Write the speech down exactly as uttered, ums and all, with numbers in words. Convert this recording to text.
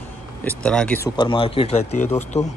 इस तरह की सुपर मार्केट रहती है दोस्तों।